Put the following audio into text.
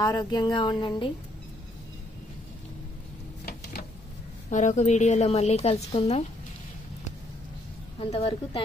ఆరోగ్యంగా ఉండండి. మరొక వీడియోలో మళ్ళీ కలుసుకుందాం. అంతవరకు.